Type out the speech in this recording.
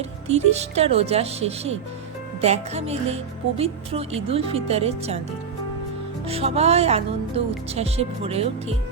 30টা রোজার শেষে দেখা মেলে পবিত্র ঈদুল ফিতরের চাঁদের। সবাই আনন্দ উচ্ছ্বাসে ভরে ওঠে।